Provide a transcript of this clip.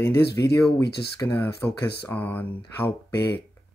In this video, we're just gonna focus on how big